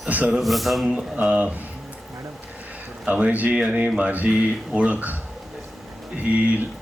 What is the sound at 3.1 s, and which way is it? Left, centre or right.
Speech, right.